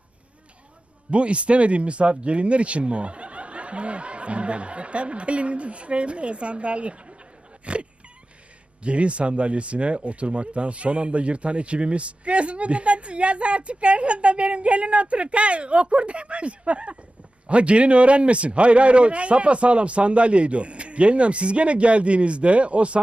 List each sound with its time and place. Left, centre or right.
1.1 s speech: right
7.6 s wail: right
8.8 s speech: right